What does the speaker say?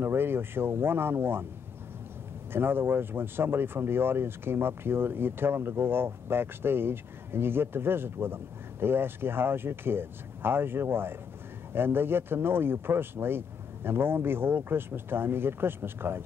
The radio show one-on-one. In other words, when somebody from the audience came up to you, you tell them to go off backstage and you get to visit with them. They ask you, how's your kids? How's your wife? And they get to know you personally, and lo and behold, Christmas time, you get Christmas cards.